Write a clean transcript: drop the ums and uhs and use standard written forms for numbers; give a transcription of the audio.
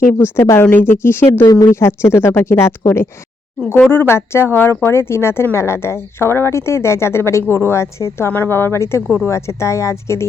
বুঝতে পারোনি যে কিসের দই মুড়ি খাচ্ছে তোতা পাখি রাত করে। গরুর বাচ্চা হওয়ার পরে তিনাথের মেলা দেয়, সবার বাড়িতেই দেয় যাদের বাড়ি গরু আছে। তো আমার বাবার বাড়িতে গরু আছে, তাই আজকে।